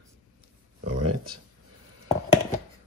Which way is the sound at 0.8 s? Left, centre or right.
Right.